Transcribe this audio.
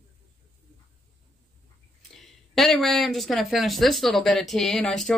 Anyway, I'm just going to finish this little bit of tea, and I still